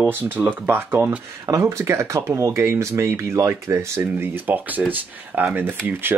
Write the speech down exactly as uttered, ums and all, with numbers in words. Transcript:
Awesome to look back on, and I hope to get a couple more games maybe like this in these boxes um, in the future.